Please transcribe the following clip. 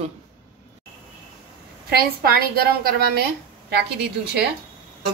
Friends, પાણી ગરમ કરવા મેં રાખી દીધું છે.